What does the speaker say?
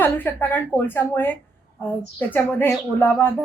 घालू शकता, कारण कोळशामुळे त्याच्यामध्ये ओलावा.